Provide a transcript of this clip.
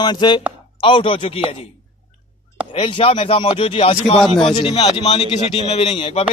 से आउट हो चुकी है जी। रेल शाह मेरे साथ मौजूद जी। हाजी मानी कौन सी टीम है? हाजी मानी किसी टीम में भी नहीं है। एक बार।